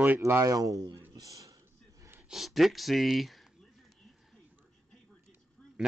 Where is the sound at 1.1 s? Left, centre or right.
Right.